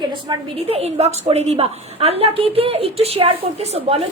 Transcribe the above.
Smart বিডিতে inbox করে দিবা। আল্লাহ, কে কে একটু শেয়ার করতেছো বলো।